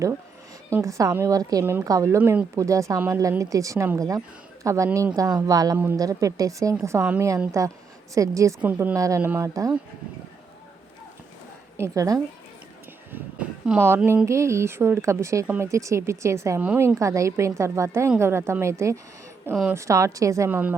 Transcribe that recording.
ఇంకా స్వామి వారికి ఏమేమి కావాలో మేము పూజా సామాన్లు అన్నీ తెచ్చినాం కదా, అవన్నీ ఇంకా వాళ్ళ ముందర పెట్టేస్తే ఇంకా స్వామి అంతా సెట్ చేసుకుంటున్నారనమాట. ఇక్కడ మార్నింగే ఈశ్వరుడికి అభిషేకం అయితే చేపించేసాము. ఇంకా అది అయిపోయిన తర్వాత ఇంకా వ్రతం అయితే స్టార్ట్ చేసామన్నమాట.